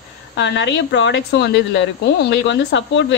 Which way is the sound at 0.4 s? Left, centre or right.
Left.